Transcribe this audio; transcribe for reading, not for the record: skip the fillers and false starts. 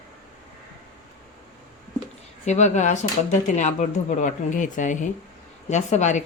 हे बघा, अशा पद्धतीने आबडधोबड वाटून घ्यायचं आहे, जास्त बारीक.